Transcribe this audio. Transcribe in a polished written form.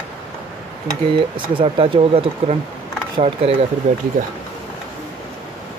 क्योंकि ये इसके साथ टच होगा तो करंट शार्ट करेगा फिर बैटरी का।